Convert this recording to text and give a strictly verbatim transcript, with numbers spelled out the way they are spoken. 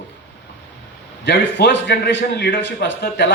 ज्यावेळी first generation leadership असतं त्याला.